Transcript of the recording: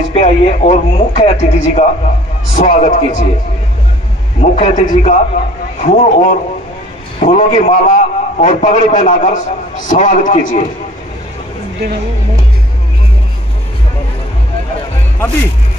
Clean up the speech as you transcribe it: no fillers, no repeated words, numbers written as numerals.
पे आइए और मुख्य अतिथि जी का स्वागत कीजिए। मुख्य अतिथि जी का फूल और फूलों की माला और पगड़ी पहनाकर स्वागत कीजिए। अभी।